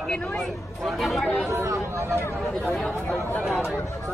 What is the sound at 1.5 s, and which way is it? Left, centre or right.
Speech, right.